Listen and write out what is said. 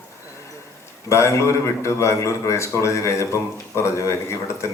ബാംഗ്ലൂർ വിട്ട് Bangalore Christ college കഴിഞ്ഞപ്പം പറഞ്ഞു എനിക്ക് ഇവിടെ തന്നെ.